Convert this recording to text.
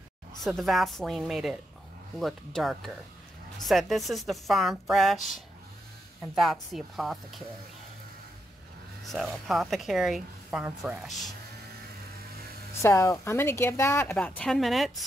So the Vaseline made it look darker. So this is the Farm Fresh, and that's the Apothecary. So Apothecary, Farm Fresh. So I'm going to give that about 10 minutes.